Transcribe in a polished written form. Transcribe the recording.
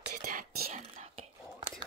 최대한 티 안 나게. 어, 티.